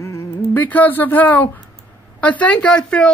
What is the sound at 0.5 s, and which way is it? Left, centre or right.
Speech, left.